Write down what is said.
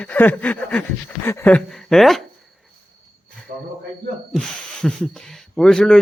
હે, પૂછડું.